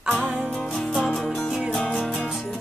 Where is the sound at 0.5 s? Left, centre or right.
Centre.